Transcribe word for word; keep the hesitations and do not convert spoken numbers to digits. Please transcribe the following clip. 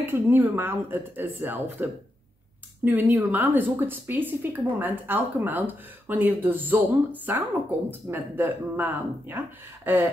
Nieuwe maan hetzelfde. Nu, een nieuwe maan is ook het specifieke moment elke maand wanneer de zon samenkomt met de maan. Ja? Uh,